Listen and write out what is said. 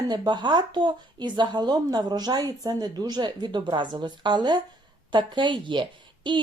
Небагато і загалом на врожаї це не дуже відобразилось, але таке є. І